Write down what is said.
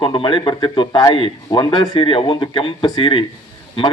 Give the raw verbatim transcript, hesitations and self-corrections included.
ಮಳೆ ಬರ್ತಿತ್ತು. ತಾಯಿ ಒಂದ ಸೀರೆ, ಅವೊಂದು ಕೆಂಪು ಸೀರೆ. ಮಗ.